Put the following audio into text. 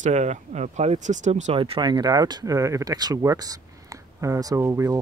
A pilot system, so I'm trying it out if it actually works. So we'll